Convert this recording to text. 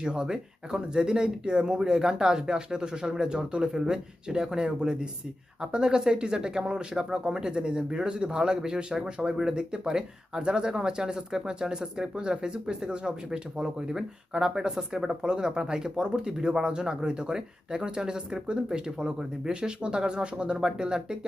হবে। এখন যেদিন এই মুভি গানটা আসবে, আসলে তো সোশ্যাল মিডিয়া ঝড় তুলে ফেলবে, সেটা এখন আমি বলে দিচ্ছি। আপনাদের কাছে এই টিজারটা কেমন লাগলো সেটা আপনারা কমেন্টে জানিয়ে যান। ভিডিওটা যদি ভালো লাগে বেশি বেশি শেয়ার করবেন, সবাই ভিডিওটা দেখতে পারে। আর যারা যারা আমার চ্যানেল সাবস্ক্রাইব করেন, চ্যানেল সাবস্ক্রাইব করুন। যারা ফেসবুক পেজ থেকে দেখছেন অবশ্যই পেজটা ফলো করে দেবেন, কারণ আপনার একটা সাবস্ক্রাইব একটা ফলো কিন্তু আপনার ভাইকে পরবর্তী ভিডিও বানানোর জন্য আগ্রহিত করে। তাই এখন চ্যানেল সাবস্ক্রাইব করে দিন, পেজটি ফলো করে দিন। ভিডিও শেষ পর্যন্ত থাকার জন্য অসংখ্য ধন্যবাদ। Till then take.